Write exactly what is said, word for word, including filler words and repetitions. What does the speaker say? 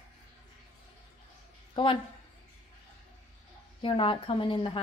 Go on. You're not coming in the house.